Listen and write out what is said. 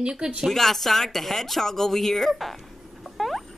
You could change. We got Sonic the Hedgehog over here.